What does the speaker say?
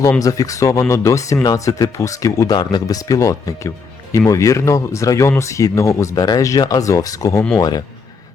Зафіксовано до 17 пусків ударних безпілотників, ймовірно, з району східного узбережжя Азовського моря.